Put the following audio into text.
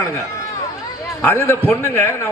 அது இந்த பொண்ணுங்க நான்.